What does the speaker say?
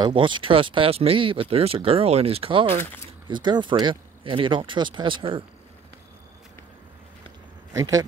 Wants to trespass me, but there's a girl in his car, his girlfriend, and he don't trespass her. Ain't that